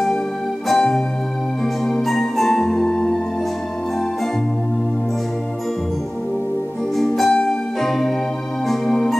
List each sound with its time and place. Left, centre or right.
0.7 s music: centre
7.0 s music: centre
8.6 s organ: centre